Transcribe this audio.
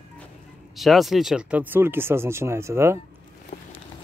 Сейчас, Ричард, танцульки сразу начинаются, да?